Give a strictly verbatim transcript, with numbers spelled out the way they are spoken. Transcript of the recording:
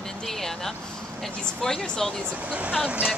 Indiana, and he's four years old. He's a coonhound mix.